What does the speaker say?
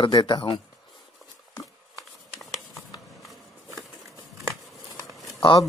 देता हूँ। अब।